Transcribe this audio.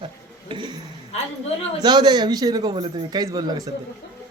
अजून दोन. जाऊ द्या, या विषयी नको बोलू तुम्ही, काहीच बोलू नका सध्या.